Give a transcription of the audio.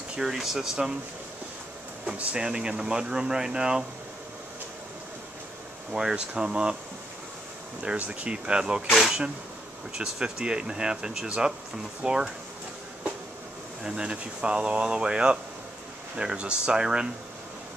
Security system. I'm standing in the mudroom right now. Wires come up. There's the keypad location, which is 58.5 inches up from the floor. And then if you follow all the way up, there's a siren.